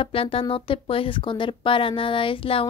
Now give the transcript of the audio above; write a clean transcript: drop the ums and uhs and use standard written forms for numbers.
Planta no te puedes esconder para nada, es la